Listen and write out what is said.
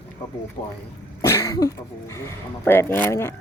ปลาบูปล่อย ปลาบูเอามา เปิดยังไงวะเนี่ย